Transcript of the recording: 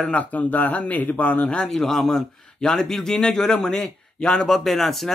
Haqqında, həm Mehribanın, həm İlhamın, yəni bildiyinə görə bunu, yəni bax beləsinə.